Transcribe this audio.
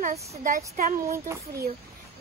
Nossa cidade tá muito frio.